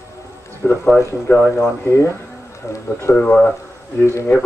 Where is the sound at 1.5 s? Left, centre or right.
Left.